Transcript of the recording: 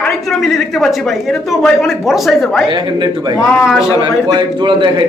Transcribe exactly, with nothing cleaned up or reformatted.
আরেক জোড়া মিলিয়ে দেখতে পাচ্ছি ভাই, এটা তো ভাই অনেক বড় সাইজের ভাই। দেখেন না একটু ভাই, বললাম, আমি মাশাআল্লাহ ভাই, এটা কয়েক জোড়া দেখাই।